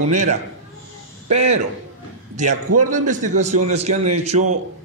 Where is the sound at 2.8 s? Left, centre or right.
Right.